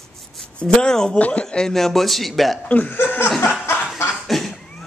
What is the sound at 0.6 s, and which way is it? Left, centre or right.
Speech, centre.